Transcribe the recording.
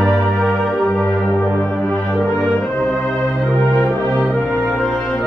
(no speech)